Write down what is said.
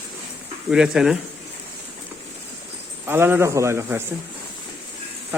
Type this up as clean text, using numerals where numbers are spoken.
Üretene. Alana da kolaylık versin.